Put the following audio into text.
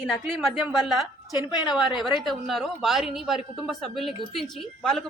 ఈ నకిలీ మద్యం వల్ల చనిపోయిన వారు ఎవరైతే ఉన్నారో వారిని, వారి కుటుంబ సభ్యుల్ని గుర్తించి వాళ్ళకు.